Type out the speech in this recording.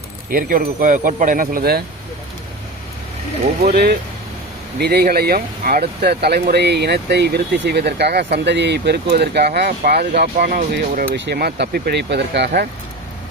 இயற்கையோட கோட்பாடு என்ன சொல்லுது? ஒவ்வொரு விதைகளையும் அடுத்த தலைமுறையை இனத்தை விருத்தி செய்வதற்காக, சந்ததியை பெருக்குவதற்காக, பாதுகாப்பான ஒரு விஷயமா தப்பி பிழைப்பதற்காக.